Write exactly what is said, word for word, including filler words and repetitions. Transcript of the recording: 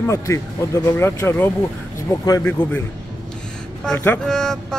Uzimati od dobavljača robu zbog koje bi gubili. Pa, Je li tako? Pa.